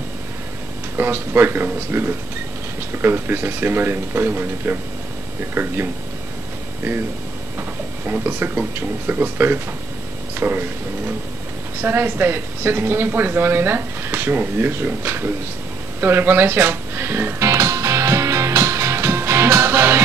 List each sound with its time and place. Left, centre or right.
0.9 s a woman's voice: right
17.4 s music: right